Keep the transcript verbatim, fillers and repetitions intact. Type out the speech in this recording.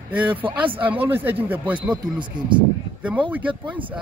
Uh, for us, I'm always urging the boys not to lose games. The more we get points,